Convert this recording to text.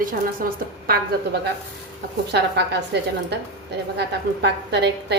छान असं मस्त पाक जातो बघा, खूप सारा पाक असल्याच्या नंतर. तर हे बघा, आता आपण पाक तर एक तयार.